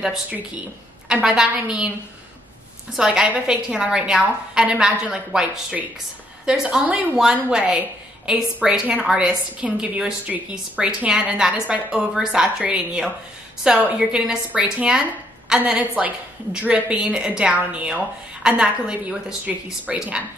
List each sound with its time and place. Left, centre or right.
1.0 s a woman's voice: centre
3.0 s a woman's voice: centre